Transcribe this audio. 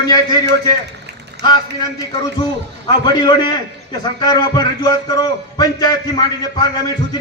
અન્યાય થઈ રહ્યો છે. ખાસ વિનંતી કરું છું આ વડીલોને કે સરકારમાં પણ રજૂઆત કરો, પંચાયતથી માંડીને પાર્લામેન્ટ સુધી.